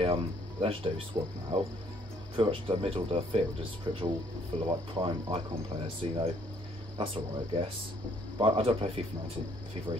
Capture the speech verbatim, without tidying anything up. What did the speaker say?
Um, legendary squad now. Pretty much the middle of the field is pretty much all full of like prime icon players, so you know, that's alright, I guess. But I don't play FIFA nineteen, FIFA.